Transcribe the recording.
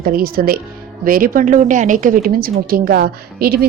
కలిగిస్తుంది. బేరి పండ్లు ఉండే అనేక విటమిన్స్, ముఖ్యంగా విటమిన్